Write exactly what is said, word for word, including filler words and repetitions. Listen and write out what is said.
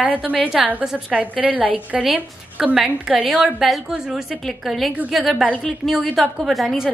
है तो मेरे चैनल को सब्सक्राइब करें, लाइक करें, कमेंट करें और बेल को ज़रूर से क्लिक कर लें, क्योंकि अगर बेल क्लिक नहीं होगी तो आपको पता नहीं चलेगा।